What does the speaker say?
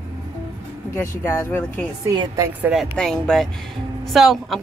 I guess you guys really can't see it thanks to that thing, but so I'm